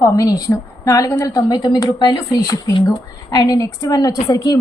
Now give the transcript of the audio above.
Combination. 499 రూపాయలు, free shipping. And next one వచ్చేసరికి.